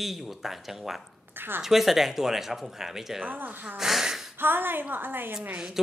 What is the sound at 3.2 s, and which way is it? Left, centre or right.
Speech, right.